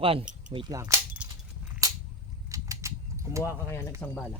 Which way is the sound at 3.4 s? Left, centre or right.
Centre.